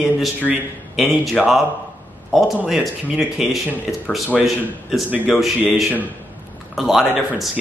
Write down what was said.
Industry, any job. Ultimately, it's communication, it's persuasion, it's negotiation, a lot of different skills.